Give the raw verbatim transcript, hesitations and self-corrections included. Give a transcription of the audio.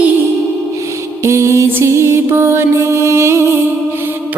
এই জীবনে।